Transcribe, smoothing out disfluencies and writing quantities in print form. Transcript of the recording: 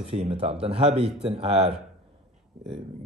Fimetall. Den här biten är